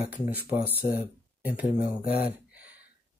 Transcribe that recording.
Que nos possa, em primeiro lugar,